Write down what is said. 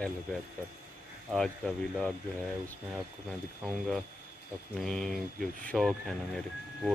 अहल बैत पर। आज का व्लॉग जो है उसमें आपको मैं दिखाऊंगा अपनी जो शौक़ है ना मेरे, वो।